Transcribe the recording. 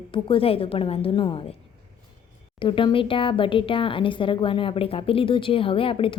ભૂકો થાય તો પણ વાંધો ન આવે. તો ટમેટાં, બટેટા અને સરગવાનો આપણે કાપી લીધો છે. હવે આપણે